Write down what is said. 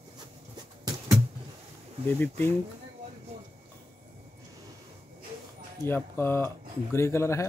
Baby pink, ये आपका grey colour है।